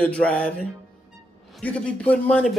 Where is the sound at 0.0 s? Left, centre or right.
Centre.